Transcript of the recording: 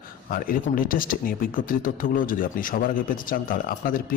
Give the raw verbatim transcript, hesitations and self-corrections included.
আর এরকম লেটেস্ট নিয়ে বিজ্ঞপ্তির তথ্যগুলো যদি আপনি সবার আগে পেতে চান, তাহলে আপনাদের প্রিয়।